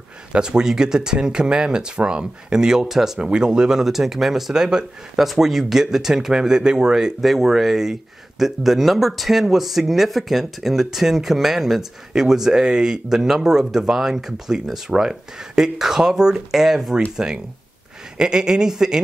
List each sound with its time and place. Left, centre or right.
0.3 s speech: centre